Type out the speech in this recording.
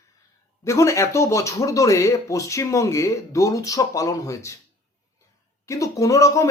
দেখুন, এত বছর ধরে পশ্চিমবঙ্গে দোল উৎসব পালন হয়েছে, কিন্তু কোনো রকম।